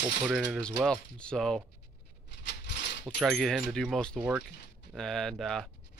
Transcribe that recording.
We'll put in it as well. So we'll try to get him to do most of the work, and